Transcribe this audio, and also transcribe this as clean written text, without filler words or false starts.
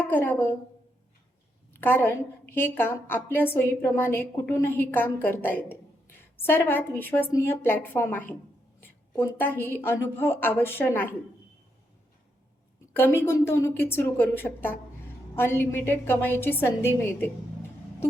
करावं? कारण हे काम आपल्या सोयीप्रमाणे कुठूनही काम करता येते. सर्वात विश्वसनीय प्लॅटफॉर्म आहे. कोणताही अनुभव आवश्यक नाही. कमी गुंतवणुकीत सुरू करू शकता. अनलिमिटेड कमाईची संधी मिळते.